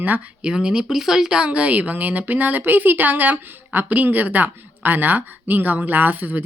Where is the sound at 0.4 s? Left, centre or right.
Centre.